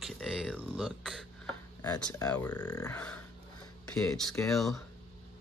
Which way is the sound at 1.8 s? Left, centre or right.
Centre.